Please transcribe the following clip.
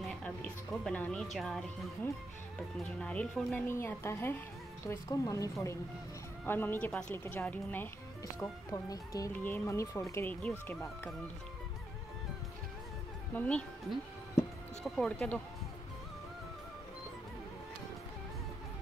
मैं अब इसको बनाने जा रही हूँ, बट मुझे नारियल फोड़ना नहीं आता है तो इसको मम्मी फोड़ेगी और मम्मी के पास लेके जा रही हूँ मैं इसको फोड़ने के लिए। मम्मी फोड़ के देगी, उसके बाद करूँगी। मम्मी इसको फोड़ के दो।